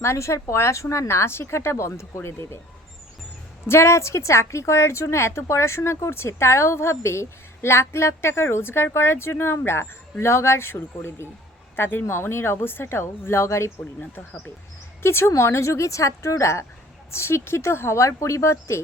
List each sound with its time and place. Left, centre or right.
0.0 s a woman's voice: left
3.7 s a woman's voice: left
15.0 s a woman's voice: left